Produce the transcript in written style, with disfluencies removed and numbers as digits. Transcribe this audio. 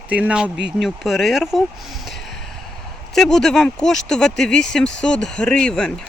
На обідню перерву. Це буде вам коштувати 800 гривень.